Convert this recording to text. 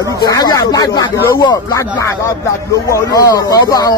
Ṣáájà black black ló wọ̀, black black. Black black ló wọ̀. Ọ̀pọ̀ bá àwọn.